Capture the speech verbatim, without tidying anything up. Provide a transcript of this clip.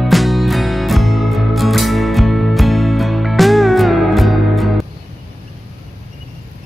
(no speech)